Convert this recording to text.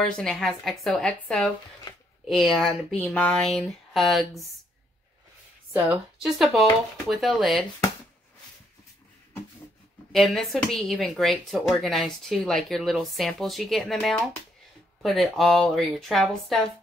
And it has XOXO and Be Mine, hugs. So just a bowl with a lid. And this would be even great to organize too, like your little samples you get in the mail. Put it all, or your travel stuff.